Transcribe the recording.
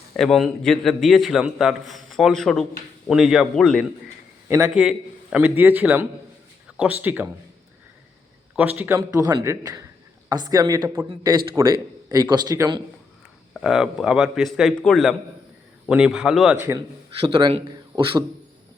এবং যেটা দিয়েছিলাম তার ফলস্বরূপ উনি যা বললেন, এনাকে আমি দিয়েছিলাম কস্টিকাম 200। আজকে আমি এটা প্রোটিন টেস্ট করে এই কস্টিকাম আবার প্রেসক্রাইব করলাম। উনি ভালো আছেন, সুতরাং ওষুধ।